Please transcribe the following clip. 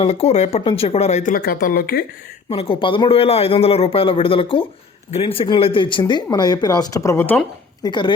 రేపటి నుంచి కూడా రైతుల ఖాతాల్లోకి మనకు 13,500 రూపాయల విడుదలకు గ్రీన్ సిగ్నల్ అయితే ఇచ్చింది మన ఏపీ రాష్ట్ర ప్రభుత్వం. ఇక.